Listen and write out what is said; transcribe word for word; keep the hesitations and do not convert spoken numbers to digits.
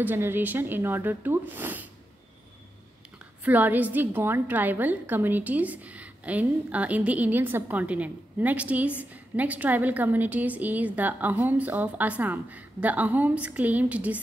Generation in order to flourish the Gond tribal communities in uh, in the Indian subcontinent. Next is next tribal communities is the Ahoms of Assam. The Ahoms claimed.